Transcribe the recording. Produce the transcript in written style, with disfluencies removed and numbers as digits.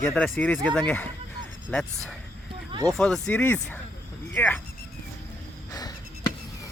ಗೆದ್ರೆ series ಗೆದ್ದಂಗೆ. Let's go for the series.